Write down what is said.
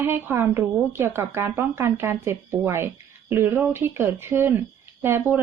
ให้ความรู้เกี่ยวกับการป้องกันการเจ็บป่วย หรือโรคที่เกิดขึ้น และบูร